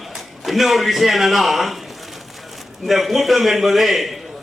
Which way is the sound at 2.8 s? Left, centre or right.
Centre.